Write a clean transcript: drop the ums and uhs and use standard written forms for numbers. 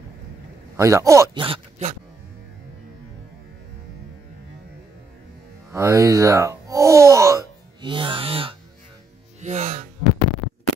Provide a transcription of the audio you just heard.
아니다. 야, 야. 아니다. 야, 야, 야.